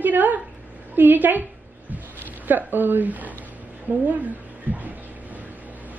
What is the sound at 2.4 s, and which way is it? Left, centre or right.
A woman's voice, right.